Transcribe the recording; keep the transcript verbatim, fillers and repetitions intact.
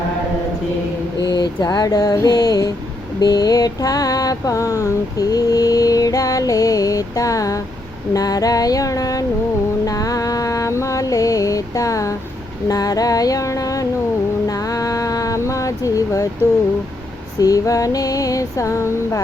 છે. એ ઝાડવે બેઠા પંખીડા લેતા, નારાયણનું નામ લેતા, નારાયણનું નામ જીવતું શિવને સંભાળ.